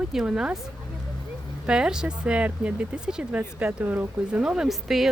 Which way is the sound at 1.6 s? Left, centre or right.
Centre.